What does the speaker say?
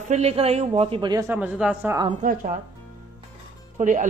फिर लेकर आई हूँ बहुत ही बढ़िया सा मज़ेदार सा आम का अचार। थोड़े।